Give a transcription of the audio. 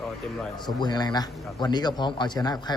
ก็เต็มร้อย สมบูรณ์แข็งแรงนะ ครับ วันนี้ก็พร้อมเอาชนะกับค่าย